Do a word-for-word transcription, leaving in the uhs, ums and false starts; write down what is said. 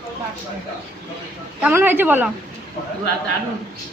কেমন হয়েছে বলো? দারুণ।